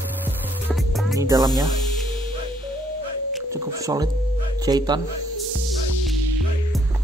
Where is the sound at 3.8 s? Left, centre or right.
Centre.